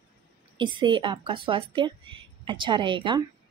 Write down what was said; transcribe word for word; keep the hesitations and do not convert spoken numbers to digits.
इससे आपका स्वास्थ्य अच्छा रहेगा।